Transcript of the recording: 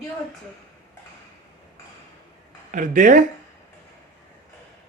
Video হচ্ছে। আরে দে।